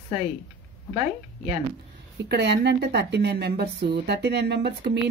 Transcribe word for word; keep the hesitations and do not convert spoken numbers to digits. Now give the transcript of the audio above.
Psi by N. ఇక్కడ ఎన్ అంటే thirty nine members. Thirty nine మెంబర్స్కి మీన్.